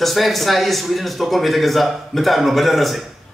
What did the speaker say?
ተስፋዬ ፍስሐዬ ስዊድን ስቶክሆልም የተገዛ ምጣድ ነው በደረሰኝ።